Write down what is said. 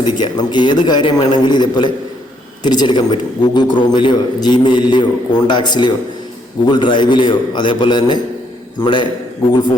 ശ്രദ്ധിക്കുക. നമുക്ക് ഏത് കാര്യം വേണമെങ്കിലും ഇതേപോലെ തിരിച്ചെടുക്കാൻ പറ്റും. ഗൂഗിൾ ക്രോമിലെയോ ജിമെയിലിലെയോ കോണ്ടാക്ട്സിലെയോ ഗൂഗിൾ ഡ്രൈവിലെയോ അതേപോലെ തന്നെ നമ്മുടെ ഗൂഗിൾ.